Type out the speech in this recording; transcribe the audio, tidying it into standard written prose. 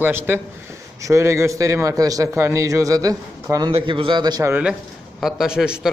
Yaklaştı. Şöyle göstereyim arkadaşlar, karnı iyice uzadı. Karnındaki buzağı da şarole. Hatta şöyle şu